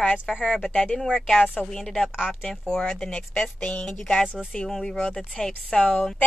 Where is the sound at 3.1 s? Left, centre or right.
Centre.